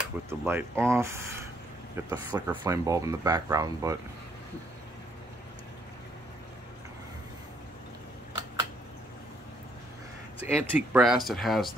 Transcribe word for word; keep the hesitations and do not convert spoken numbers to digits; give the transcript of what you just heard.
With the light off, get the flicker flame bulb in the background, but it's antique brass. It has